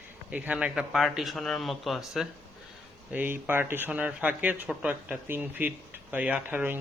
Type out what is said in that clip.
এখানে একটা পার্টিশনের মতো আছে, এই পার্টিশনের ফাঁকে ছোট একটা 3 ফিট বাই 18।